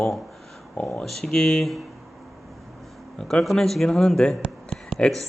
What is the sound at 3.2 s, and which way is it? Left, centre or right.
A man's voice, centre.